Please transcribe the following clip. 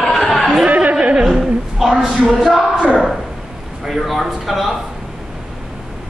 Aren't you a doctor? Are your arms cut off?